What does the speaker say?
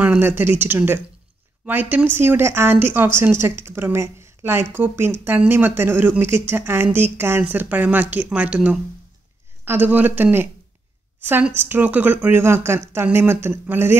ആണെന്ന് തെളിയിച്ചിട്ടുണ്ട്. വൈറ്റമിൻ സിയുടെ ആൻറ്റി ഓക്സിഡന്റ് ശക്തിക്ക് പുറമെ ലൈക്കോപീൻ തണ്ണിമത്തന് ഒരു മികച്ച ആൻറ്റി ക്യാൻസർ പഴമാക്കി മാറ്റുന്നു. അതുപോലെ തന്നെ സൺ സ്ട്രോക്കുകൾ ഒഴിവാക്കാൻ തണ്ണിമത്തൻ വളരെ